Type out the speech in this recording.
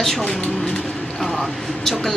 ชง ช็อกโกแลต